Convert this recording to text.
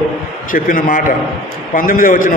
చెప్పిన మాట. 19వ వచనం.